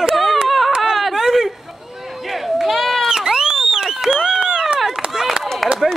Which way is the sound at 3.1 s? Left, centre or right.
Right.